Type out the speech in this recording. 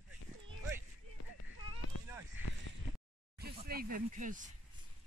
Just leave him because.